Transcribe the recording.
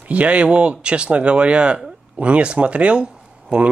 Я его, честно говоря, не смотрел. У